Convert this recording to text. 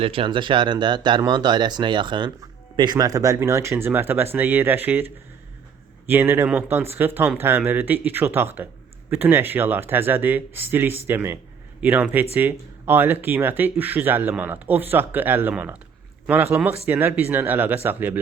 Gəncə şəhərində Dərman dairəsinə yaxın 5 mərtəbəli binanın ikinci mərtəbəsində yerləşir. Yeni remontdan çıxıb, tam təmirlidir, 2 otaqdır. Bütün əşyalar təzədir, stil sistemi, İran peçi, aylıq qiyməti 350 manat, ofis haqqı 50 manat. Maraqlanmaq istəyənlər bizlə əlaqə saxlaya bilər.